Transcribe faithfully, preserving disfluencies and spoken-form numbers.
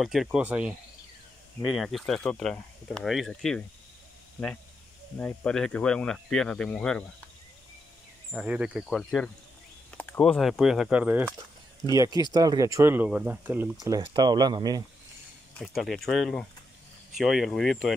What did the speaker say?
Cualquier cosa ahí. Miren, aquí está esta otra, otra raíz aquí, ¿ve? ¿Eh? Ahí parece que fueran unas piernas de mujer, ¿va? Así de que cualquier cosa se puede sacar de esto. Y aquí está el riachuelo, ¿verdad? Que, que les estaba hablando, miren. Ahí está el riachuelo. Se oye el ruidito del